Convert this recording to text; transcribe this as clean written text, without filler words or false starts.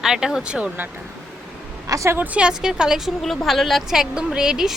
আর এটা হচ্ছে ওড়নাটা। আশা করছি আজকের কালেকশনগুলো ভালো লাগছে, একদম রেডি।